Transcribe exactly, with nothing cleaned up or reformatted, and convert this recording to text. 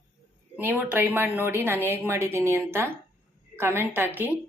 ನೀವು ಟ್ರೈ ಮಾಡಿ ನೋಡಿ ನಾನು ಹೇಗೆ ಮಾಡಿದ್ದೀನಿ ಅಂತ ಕಮೆಂಟ್ ಹಾಕಿ.